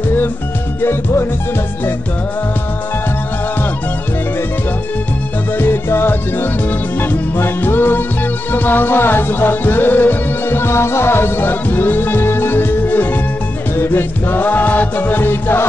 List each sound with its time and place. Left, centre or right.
5.6 s music: left